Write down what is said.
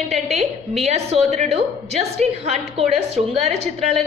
ఏంటంటే మియా సోదరుడు Justin hunt కూడా శృంగార చిత్రాలను